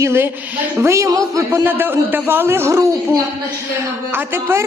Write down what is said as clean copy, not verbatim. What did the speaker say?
Ви йому понадавали групу. Як на члена ВЛК. А тепер